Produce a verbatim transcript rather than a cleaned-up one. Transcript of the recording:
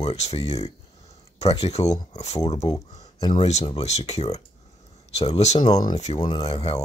Works for you. Practical, affordable, and reasonably secure. So listen on if you want to know how.